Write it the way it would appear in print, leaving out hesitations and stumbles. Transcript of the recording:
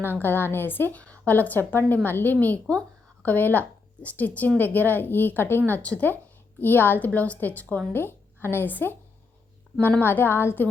కదా అనేసి వాళ్ళకి చెప్పండి. మళ్ళీ మీకు ఒకవేళ స్టిచ్చింగ్ దగ్గర ఈ కటింగ్ నచ్చితే ఈ ఆల్తి బ్లౌజ్ తెచ్చుకోండి అనేసి మనం అదే ఆల్తి.